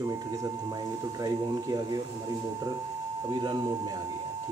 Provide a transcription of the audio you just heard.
Metre के साथ घुमाएंगे तो ड्राइव ऑन किया गया और हमारी मोटर अभी रन मोड में आ गई है।